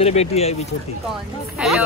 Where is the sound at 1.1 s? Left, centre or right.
Centre.